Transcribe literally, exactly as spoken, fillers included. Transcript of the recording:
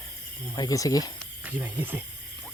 ভাই গেছে কি? জি ভাই, গেছে।